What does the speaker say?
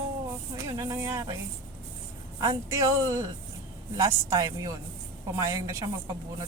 Ayun na nangyari. Until last time yun, pumayag na siya magpabunot.